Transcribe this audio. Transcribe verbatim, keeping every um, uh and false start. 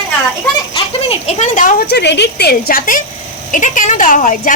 এখানে একটা মিনিট, এখানে দেওয়া হচ্ছে রেডির তেল, যাতে এটা কেন দেওয়া হয়? যাতে।